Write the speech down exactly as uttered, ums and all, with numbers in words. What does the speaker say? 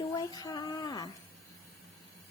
ด้วยค่ะ